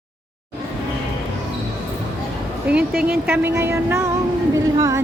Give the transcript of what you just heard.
Tingin-tingin kami ngayon ng bilhan.